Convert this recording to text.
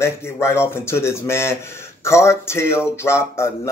Let's get right off into this, man. Kartel dropped another.